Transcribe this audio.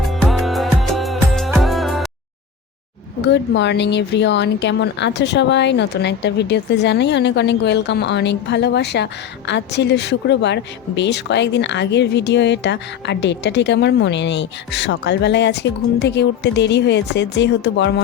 Good morning everyone, কেমন আছো সবাই? নতুন একটা ভিডিওতে জানাই অনেক অনেক welcome, অনেক ভালোবাসা। আজ ছিল শুক্রবার, বেশ কয়েকদিন আগের ভিডিও এটা, আর ডেটটা ঠিক আমার মনে নেই। সকালবেলায় আজকে ঘুম থেকে উঠতে দেরি হয়েছে, যেহেতু।